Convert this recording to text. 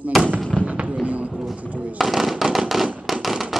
Managed to any awkward situation.